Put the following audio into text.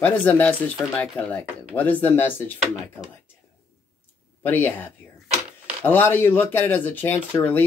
What is the message for my collective? What is the message for my collective? What do you have here? A lot of you look at it as a chance to release.